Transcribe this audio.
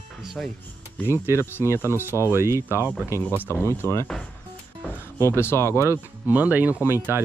Isso aí. O dia inteiro a piscininha tá no sol aí e tal, pra quem gosta muito, né? Bom, pessoal, agora manda aí no comentário.